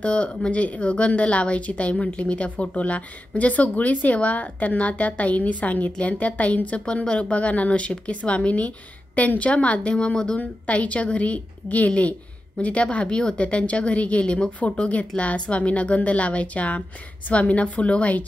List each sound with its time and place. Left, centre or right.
0.0 s speech: left